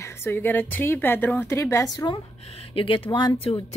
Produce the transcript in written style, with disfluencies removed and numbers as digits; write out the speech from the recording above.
So you get a 3-bedroom, 3 bathroom. You get 1, 2,